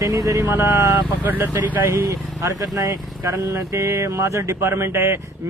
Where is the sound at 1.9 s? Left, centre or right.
Right.